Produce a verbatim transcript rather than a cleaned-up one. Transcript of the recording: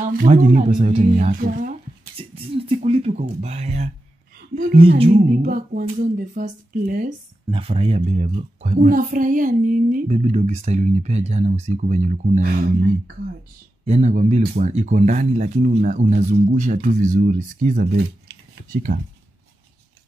Imagine hiyo pesa yote ni yako. Si- si- Sikulipi kwa ubaya. Mbona Ni juu. Unanilipa kwanza in the first place? Nafurahia, babe. Kwa Unafurahia nini? Baby, doggy style ulinipea jana usiku venye ulikuwa una nini. God. Yaani nakwambia ilikuwa iko ndani lakini una, unazungusha tu vizuri. Sikiza babe. Shika.